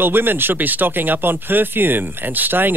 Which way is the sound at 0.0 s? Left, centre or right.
Right.